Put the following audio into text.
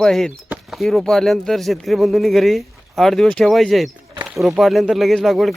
आहेत. ही रोपं आल्यानंतर शेतकरी बंधूंनी घरी 8 दिवस ठेवायचे आहेत. रोपं आल्यानंतर लगेच लागवड.